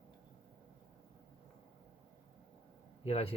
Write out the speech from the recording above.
Yellow.